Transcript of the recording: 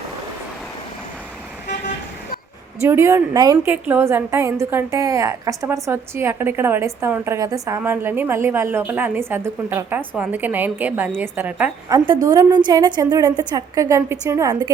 Zudio 9కే close అంట. ఎందుకంటే customers వచ్చి అక్కడిక్కడ పడేస్తూ ఉంటారు కదా సామాన్లని, మళ్ళీ వాళ్ళ లోపల అన్నీ సర్దుకుంటారట. సో అందుకే 9కే బంద్ చేస్తారట. అంత దూరం నుంచి అయినా చంద్రుడు ఎంత చక్కగా కనిపించిండు. అందుకే.